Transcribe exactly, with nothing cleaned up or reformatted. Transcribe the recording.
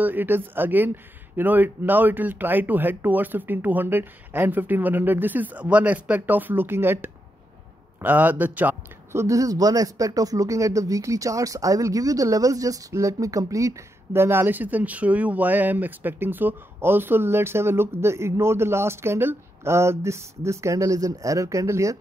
It is again, you know, it now it will try to head towards fifteen two hundred and fifteen one hundred. This is one aspect of looking at uh, the chart. So this is one aspect of looking at the weekly charts. I will give you the levels, just let me complete the analysis and show you why I am expecting. So also let's have a look. The ignore the last candle. Uh, this, this candle is an error candle here.